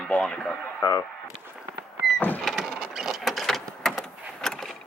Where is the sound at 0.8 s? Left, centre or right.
Left.